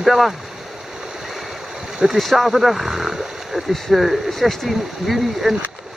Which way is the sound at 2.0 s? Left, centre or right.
Centre.